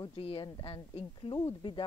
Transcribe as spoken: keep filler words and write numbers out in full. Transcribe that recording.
and, and include.